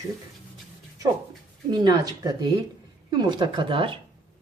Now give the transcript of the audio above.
Çok minnacık da değil. Yumurta kadar.